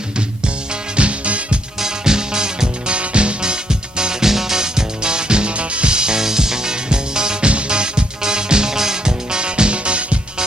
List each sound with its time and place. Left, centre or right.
0.9 s music: right
1.8 s music: right